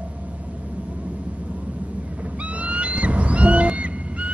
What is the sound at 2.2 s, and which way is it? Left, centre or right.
Owl, right.